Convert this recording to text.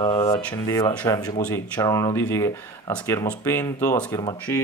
accendeva, cioè diciamo così, c'erano notifiche a schermo spento, a schermo acceso.